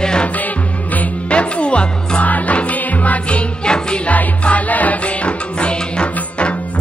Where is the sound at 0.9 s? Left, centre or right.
Left.